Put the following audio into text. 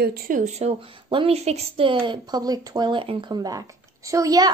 Too. So let me fix the public toilet and come back. So yeah,